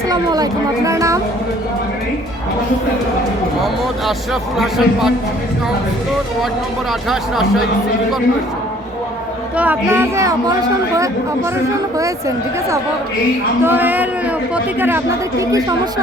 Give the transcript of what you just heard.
আসসালামু আলাইকুম, আপনার নাম? Mohammad Ashraful Hasan Bachchu, councillor, ward number 28, Rajshahi city corporation. তো আপনারা যে অপারেশন হয়েছেন, ঠিক আছে, তো এর প্রতিকারে আপনাদের কি কি সমস্যা?